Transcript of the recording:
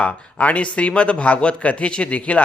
आणि श्रीमद भागवत कथेचे देखील.